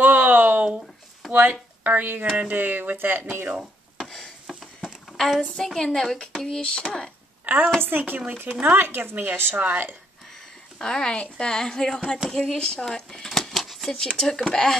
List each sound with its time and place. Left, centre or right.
0.0 s a sound: right
1.3 s speech: right
5.1 s a sound: centre
5.6 s a woman's voice: centre
7.4 s a woman's voice: right
9.6 s speech: right
10.8 s speech: centre
12.8 s a sound: centre
13.9 s speech: centre